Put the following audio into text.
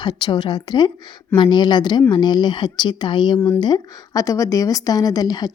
ಹಚ್ಚೋರಾದರೆ ಮನೆಯಲ್ಲಾದರೆ ಮನೆಯಲ್ಲೇ ಹಚ್ಚಿ ತಾಯಿಯ ಮುಂದೆ, ಅಥವಾ ದೇವಸ್ಥಾನದಲ್ಲಿ.